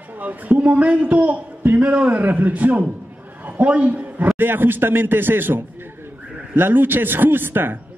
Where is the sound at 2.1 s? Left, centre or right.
Right.